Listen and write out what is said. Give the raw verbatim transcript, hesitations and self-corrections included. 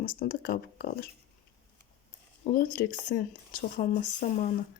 Da qabıq qalır. Ulotriksin çoxalması zamanı.